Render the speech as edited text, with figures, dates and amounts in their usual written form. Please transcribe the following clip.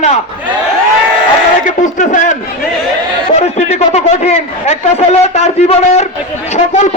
না। আপনারা কি বুঝতেছেন পরিস্থিতি কত কঠিন? একটা ছেলে তার জীবনের সকল